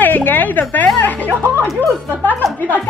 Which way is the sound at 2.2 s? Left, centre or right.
Left.